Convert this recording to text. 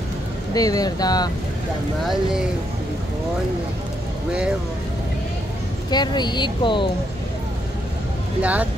De verdad. Tamales, frijoles, huevos. Qué rico. Plátano.